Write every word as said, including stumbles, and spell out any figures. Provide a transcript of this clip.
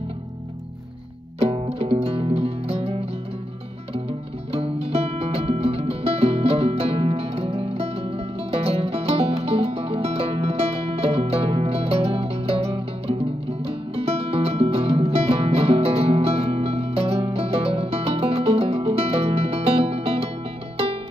(no speech)